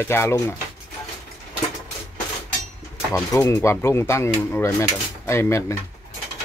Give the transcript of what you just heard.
จาลงอ่ะ ความรุ่งตั้งอะไรเม็ดไอ้เม็ดหนึ่ง